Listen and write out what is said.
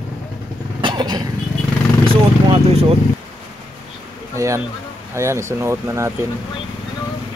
Isuot mo nga ito, isuot. Ayan. Ayan, isunuot na natin.